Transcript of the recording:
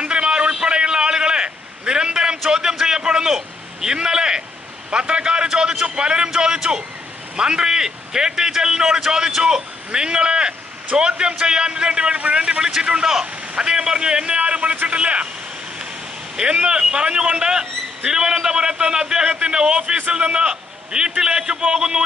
മന്ത്രിമാർ ഉൾപ്പെടെയുള്ള ആളുകളെ നിരന്തരം ചോദ്യം ചെയ്യപ്പെടുന്നു. ഇന്നലെ പത്രക്കാർ ചോദിച്ചു, പലരും ചോദിച്ചു, മന്ത്രി KT ജലീലിനോട് ചോദിച്ചു, നിങ്ങളെ ചോദ്യം ചെയ്യാൻ വേണ്ടി വിളിച്ചിട്ടുണ്ടോ? അദ്ദേഹം പറഞ്ഞു, എന്നെ ആരും വിളിച്ചിട്ടില്ല എന്ന് പറഞ്ഞുകൊണ്ട് തിരുവനന്തപുരത്ത് നിന്ന് അദ്ദേഹത്തിന്റെ ഓഫീസിൽ നിന്ന് വീട്ടിലേക്ക് പോകുന്നു.